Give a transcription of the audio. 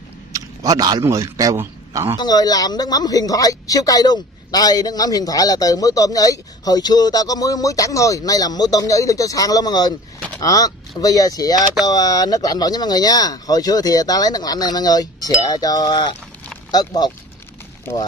Quá đã lắm mọi người, keo đó. Mọi người làm nước mắm huyền thoại siêu cay luôn. Đây nước mắm huyền thoại là từ muối tôm như ý. Hồi xưa ta có muối trắng thôi, nay là muối tôm như ý luôn cho sang luôn mọi người. Đó, bây giờ sẽ cho nước lạnh vào nha mọi người nha. Hồi xưa thì ta lấy nước lạnh này mọi người, sẽ cho ớt bột.